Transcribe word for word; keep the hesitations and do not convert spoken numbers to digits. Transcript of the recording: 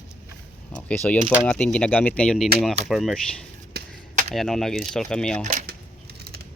Okay, so yun po ang ating ginagamit ngayon din mga ka-farmers. Ayan oh, nag-install kami oh.